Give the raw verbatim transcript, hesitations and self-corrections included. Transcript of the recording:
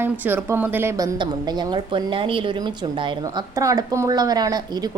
ചെറുപ്പം മുതലേ ബന്ധമുണ്ട്. ഞങ്ങൾ പൊന്നാനിയിൽ ഒരുമിച്ചുണ്ടായിരുന്നു. അത്ര അടുപ്പമുള്ളവരാണ് ഇരു.